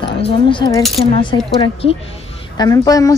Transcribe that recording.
Vamos a ver qué más hay por aquí. También podemos